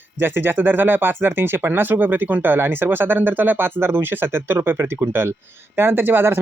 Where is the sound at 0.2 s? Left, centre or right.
Right.